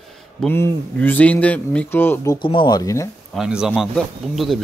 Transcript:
Bunun yüzeyinde mikro dokuma var yine aynı zamanda. Bunda da bir